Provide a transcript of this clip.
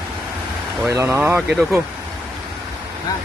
အဝဲလီၤနီၤ က့ဒိၣ်ခိၣ်.